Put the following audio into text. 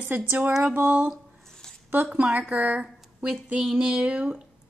This adorable bookmarker with the new